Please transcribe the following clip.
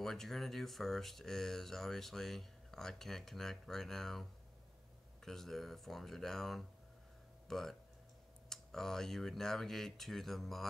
What you're going to do first is, obviously, I can't connect right now because the forums are down, but you would navigate to the